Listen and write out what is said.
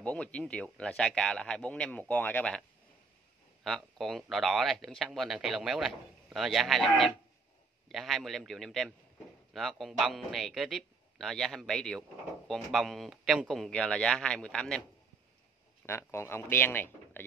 49 triệu là xa cả là 24 nem một con rồi các bạn. Đó, con đỏ đỏ đây đứng sát bên đằng thị lòng méo đây. Đó, giá 25 nem, giá 25 triệu 500. Đó, con bông này kế tiếp đó, giá 27 triệu. Con bông trong cùng là giá 28 nem. Đó, còn ông đen này là